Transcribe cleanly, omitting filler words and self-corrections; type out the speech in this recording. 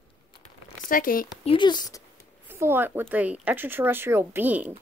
Second, you just fought with a extraterrestrial being.